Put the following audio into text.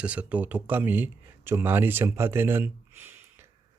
또 독감이 좀 많이 전파되는.